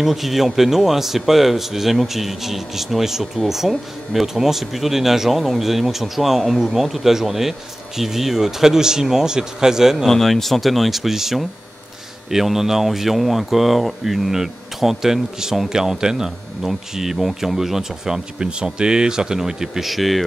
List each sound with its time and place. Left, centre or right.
0.0 s speech: centre
10.0 s speech: centre
19.9 s speech: centre